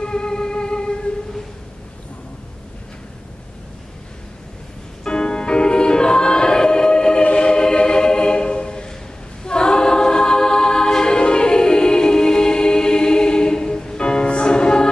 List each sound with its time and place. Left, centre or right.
0.0 s music: left
5.0 s choir: left
7.3 s music: left
9.4 s choir: left